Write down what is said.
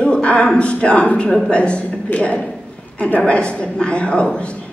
Two armed stormtroopers appeared and arrested my host.